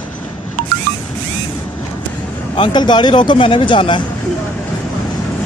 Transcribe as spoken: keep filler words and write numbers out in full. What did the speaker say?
Uncle गाड़ी रोको, मैंने भी जाना है।